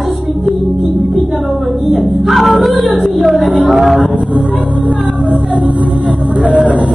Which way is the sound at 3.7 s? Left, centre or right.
Centre.